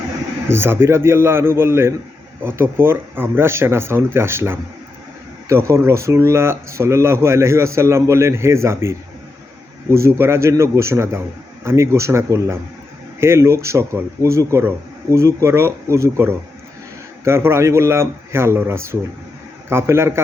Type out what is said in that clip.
জাবির রাদিয়াল্লাহু আনহু বললেন, অতঃপর আমরা সেনা ছাউনিতে আসলাম। তখন রসুলুল্লাহ সাল্লাল্লাহু আলাইহি ওয়াসাল্লাম বললেন, হে জাবির, উজু করার জন্য ঘোষণা দাও। আমি ঘোষণা করলাম, হে লোক সকল, উজু করো, উজু করো, উজু করো। তারপর আমি বললাম, হে আল্লাহ রাসূল, কাফেলার।